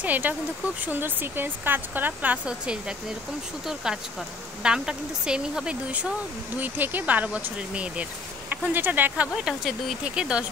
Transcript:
এটাও কিন্তু খুব সুন্দর সিকোয়েন্স কাজ করা, প্লাস হচ্ছে দেখেন এরকম সুতোর কাজ করা। দামটা কিন্তু সেমই হবে 200, 2 থেকে 12 বছরের মেয়েদের। এখন যেটা দেখাবো এটা হচ্ছে 2 থেকে 10।